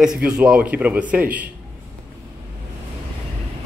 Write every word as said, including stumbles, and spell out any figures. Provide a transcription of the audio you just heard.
Esse visual aqui para vocês.